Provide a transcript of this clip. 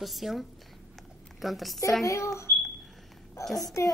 Contra Te veo.